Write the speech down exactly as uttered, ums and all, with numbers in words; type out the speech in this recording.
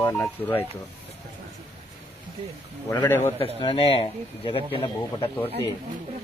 ಅನ್ನೋದು ಶುರು ಆಯಿತು. ಒಳಗಡೆ ಹೋದ ತಕ್ಷಣನೇ ಜಗತ್ತಿನ ಭೂಪಟ ತೋರಿಸಿ.